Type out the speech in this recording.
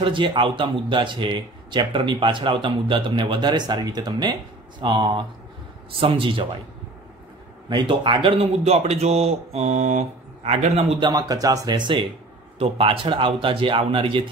જે આવતા મુદ્દા છે, ચેપ્ટરની પાછળ આવતા મુદ્દા તમને વધારે સારી રીતે તમને સમજી જવાય. નહીં તો આગળનો મુદ્દો આપણે જો આગળના મુદ્દામાં કચાશ રહેશે તો પાછળ આવતા જે આવનારી જે